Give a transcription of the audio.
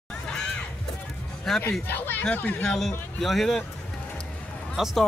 Happy, happy Halloween. Y'all hear that? I start.